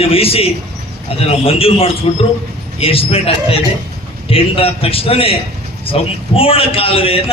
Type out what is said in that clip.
ವಹಿಸಿ ಅದನ್ನು ಮಂಜೂರು ಮಾಡಿಸ್ಬಿಟ್ರು. ಎಸ್ಟಿಮೇಟ್ ಆಗ್ತಾ ಇದೆ. ಟೆಂಡರ್ ಆದ ತಕ್ಷಣನೇ ಸಂಪೂರ್ಣ ಕಾಲುವೆಯನ್ನು.